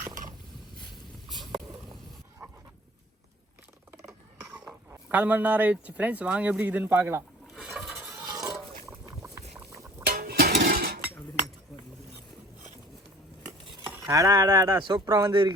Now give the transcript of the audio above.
கால் மணி நேரம் ஆயிடுச்சு ஃப்ரெண்ட்ஸ். வாங்க எப்படி இருக்குதுன்னு பார்க்கலாம். அடா அடா அடா, சூப்பராக வந்து.